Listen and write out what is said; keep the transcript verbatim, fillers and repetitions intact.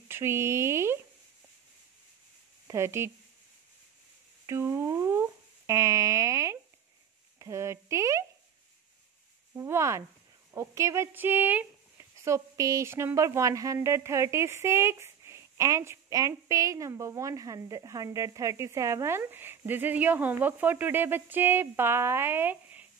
Three, thirty-two and thirty-one. Okay, bache. So page number one hundred thirty-six and, and page number one hundred thirty-seven. This is your homework for today, bache. Bye.